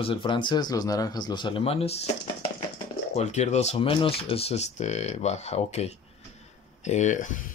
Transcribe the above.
Es el francés, los naranjas los alemanes. Cualquier dos o menos es baja, ok.